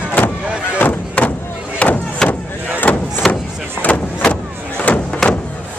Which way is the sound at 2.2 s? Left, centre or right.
Centre.